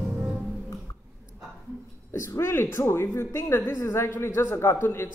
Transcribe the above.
It's really true. If you think that this is actually just a cartoon, it's